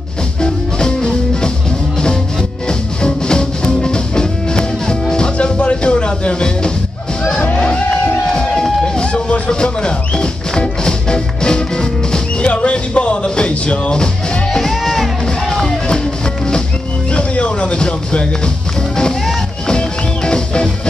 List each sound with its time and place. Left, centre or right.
0.4 s music: left
3.0 s music: left
14.5 s music: centre
15.4 s music: centre
17.1 s music: left
20.2 s music: left